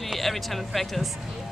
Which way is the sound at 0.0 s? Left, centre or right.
Centre.